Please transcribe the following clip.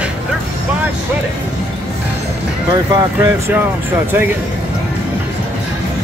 35 credits. 35 credits, y'all. Should I take it?